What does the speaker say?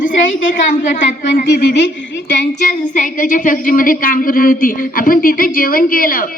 दुसऱ्या इथे काम करतात, पण ती दीदी त्यांच्या सायकलच्या फॅक्टरीमध्ये काम करत होती. आपण तिथे जेवण केलं.